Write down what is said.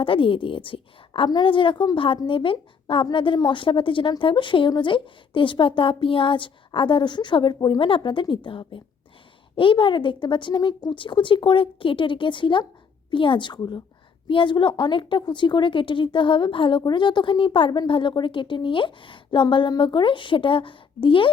দিয়ে দিয়েছি। আপনারা যেরকম ভাত নেবেন বা আপনাদের মশলাপাতি যেরকম থাকবে সেই অনুযায়ী তেজপাতা, পেঁয়াজ, আদা, রসুন সবের পরিমাণ আপনাদের নিতে হবে। এইবারে দেখতে পাচ্ছেন আমি কুচি কুচি করে কেটে রেখেছিলাম পেঁয়াজগুলো। পেঁয়াজগুলো অনেকটা কুচি করে কেটে নিতে হবে ভালো করে, যতখানি পারবেন ভালো করে কেটে নিয়ে লম্বা লম্বা করে সেটা দিয়ে।